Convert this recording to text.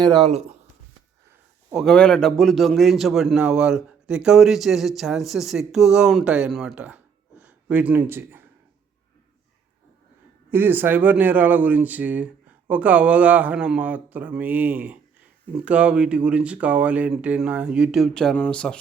నేరాలు. ఒకవేళ డబ్బులు దొంగిలించబడిన వారు రికవరీ చేసే ఛాన్సెస్ ఎక్కువగా ఉంటాయి అన్నమాట వీటి నుంచి. ఇది సైబర్ నేరాల గురించి ఒక అవగాహన మాత్రమే. ఇంకా వీటి గురించి కావాలి అంటే నా యూట్యూబ్ ఛానల్.